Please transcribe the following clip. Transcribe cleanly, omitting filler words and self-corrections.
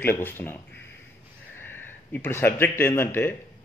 వస్తున్నాను. ఇప్పుడు సబ్జెక్ట్ ఏంటంటే,